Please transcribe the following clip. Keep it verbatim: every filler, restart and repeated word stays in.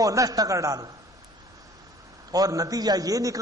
नष्ट कर डालो। और नतीजा ये निकला।